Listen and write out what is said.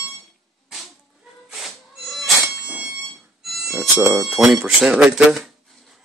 That's 20% right there.